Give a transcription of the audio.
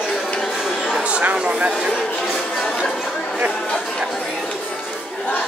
Sound on that too.